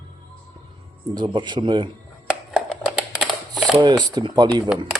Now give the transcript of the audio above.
Zobaczymy, co jest z tym paliwem.